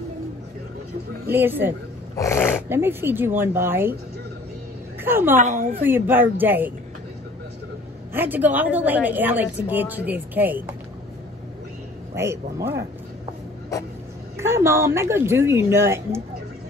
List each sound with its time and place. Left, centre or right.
1.3 s speech: centre
2.1 s speech: centre
2.7 s speech: centre
5.0 s speech: centre
5.4 s a woman's voice: right
5.8 s speech: centre
8.1 s a woman's voice: centre
12.2 s speech: centre
14.4 s speech: centre